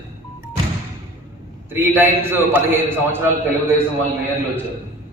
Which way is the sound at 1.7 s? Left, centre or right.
Centre.